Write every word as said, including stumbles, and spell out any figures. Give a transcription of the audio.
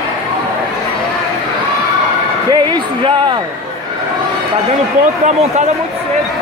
Que isso, já tá dando ponto pra montada muito cedo.